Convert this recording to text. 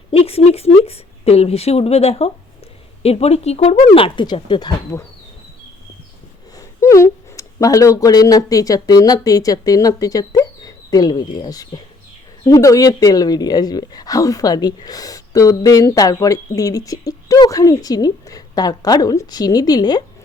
Mix mix mix, তেল ভেসে উঠবে দেখো। এরপরে কি করব, নাড়তে চাড়তে থাকবো। ভালো করে নাড়তে চাড়তে নাড়তে চাড়তে নাড়তে চাড়তে তেল বেরিয়ে আসবে, দইয়ের তেল বেরিয়ে আসবে। How funny. তো দেন তারপরে দিয়ে দিচ্ছি একটুখানি চিনি, তার কারণ চিনি দিলে